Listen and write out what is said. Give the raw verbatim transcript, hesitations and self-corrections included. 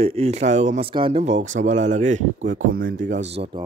Ihlaya kwamaskandi emva kokusabalala-ke kwekhomenti kaZodwa.